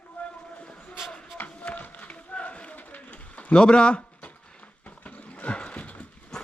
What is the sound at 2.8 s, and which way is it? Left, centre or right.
Pigeon, left.